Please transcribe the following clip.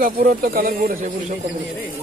কাপোৰতো colour বহুত আছে, এইবোৰ চব কাপোৰ আছে।